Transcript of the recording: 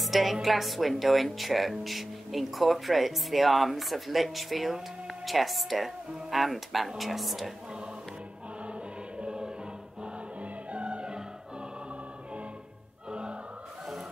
Stained glass window in church incorporates the arms of Lichfield, Chester and Manchester.